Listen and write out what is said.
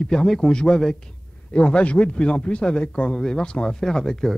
Qui permet qu'on joue avec. Et on va jouer de plus en plus avec. Quand vous allez voir ce qu'on va faire avec.